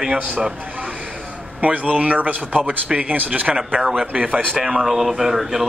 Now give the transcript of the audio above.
Us. I'm always a little nervous with public speaking, so just kind of bear with me if I stammer a little bit or get a